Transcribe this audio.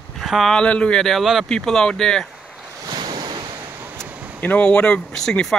Hallelujah. There are a lot of people out there. You know what water signifies?